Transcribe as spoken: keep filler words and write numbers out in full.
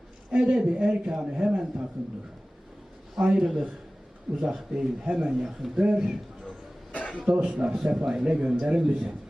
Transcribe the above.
Edebi erkanı hemen takındır. Ayrılık uzak değil, hemen yakındır. Dostlar sefa ile gönderin bizi.